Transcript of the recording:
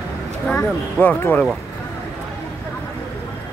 Vâng, cho vào được.